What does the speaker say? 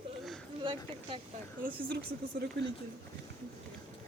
Так. У нас физрук, сука, 40 Куликин.